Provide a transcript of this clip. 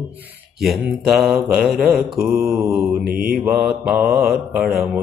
ఎంతవరకు నీవాత్మార్పణము.